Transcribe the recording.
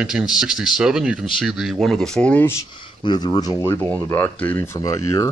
1967, you can see the one of the photos. We have the original label on the back dating from that year.